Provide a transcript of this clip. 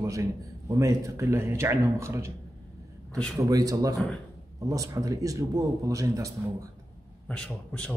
Положения. Тот, кто боится Аллаха, Аллах سبحانه из любого положения даст ему выход. Машаллах. Пусть.